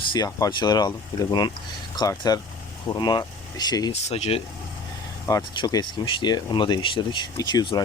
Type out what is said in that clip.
Siyah parçaları aldım. Bir de bunun karter koruma şeyi, sacı artık çok eskimiş diye onu da değiştirdik. 200 lira.